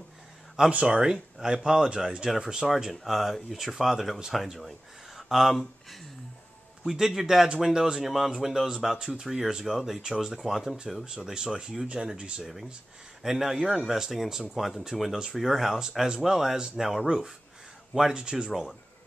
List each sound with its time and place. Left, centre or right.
0.7 s speech: right
2.7 s speech: centre
6.9 s speech: centre
10.4 s speech: centre
11.1 s speech: centre
13.2 s speech: centre
17.9 s speech: centre